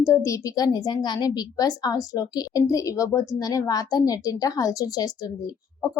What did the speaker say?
దీపిక నిజంగానే big boss హౌస్లోకి entry ఇవ్వబోతుందనే వార్త నెట్టింట హల్చల్ చేస్తుంది. ఒక.